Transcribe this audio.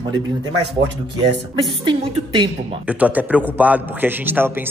Uma neblina até mais forte do que essa. Mas isso tem muito tempo, mano. Eu tô até preocupado porque a gente tava pensando